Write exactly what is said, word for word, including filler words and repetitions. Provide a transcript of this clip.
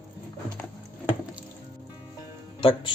Tak.